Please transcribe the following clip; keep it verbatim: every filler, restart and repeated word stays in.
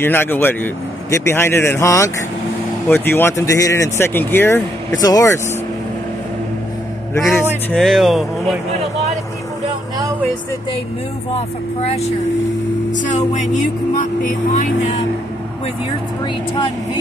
You're not gonna what? Get behind it and honk? What, do you want them to hit it in second gear? It's a horse. Look at his Well, and tail. Oh my God. What a lot of people don't know is that they move off of pressure. So when you come up behind them with your three-ton